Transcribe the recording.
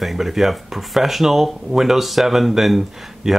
But if you have professional Windows 7, then you